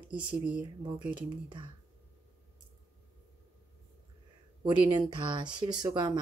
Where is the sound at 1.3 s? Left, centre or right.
Centre.